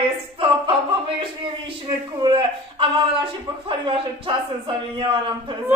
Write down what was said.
Jest topa, bo my już mieliśmy kulę, a mama nam się pochwaliła, że czasem zamieniała nam prezenty.